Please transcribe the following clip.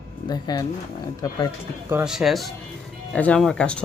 দেখেন এটা প্রায় ঠিক করা শেষ। এই যে আমার কাস্টমার।